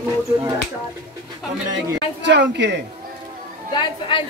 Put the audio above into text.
Come in again. Chunky. Dance and